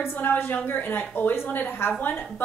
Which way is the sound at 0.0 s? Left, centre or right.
Left.